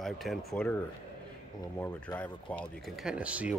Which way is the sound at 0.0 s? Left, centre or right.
Centre.